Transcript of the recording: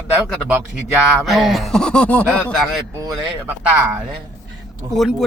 แล้วก็จะบอกฉีดยาแม่ แล้วสั่งไอ้ปูเลยปากก้าเนี่ย ปูน